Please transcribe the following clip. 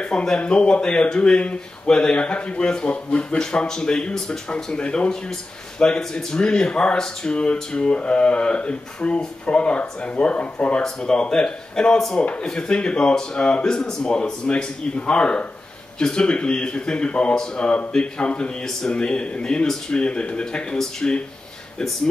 From them, know what they are doing, where they are happy with, which function they use, which function they don't use. Like it's really hard to improve products and work on products without that. And also, if you think about business models, it makes it even harder. Because typically, if you think about big companies in the industry, in the tech industry, it's